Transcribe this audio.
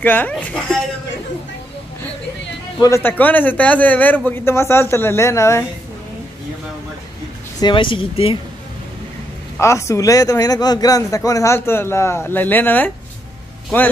¿Qué? Por los tacones se te hace ver un poquito más alta la Elena, ¿ves? Y yo me hago más chiquito. Sí, más chiquitín. Ah, su ley, te imaginas con los grandes tacones altos la Elena, ¿ves? Con